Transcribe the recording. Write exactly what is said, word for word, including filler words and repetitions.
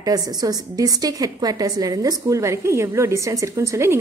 So district head குவார்ட்டர்ஸ்லேருந்து school வரைக்கும் எவ்வளோ distance இருக்குன்னு சொல்லி நீங்கள்.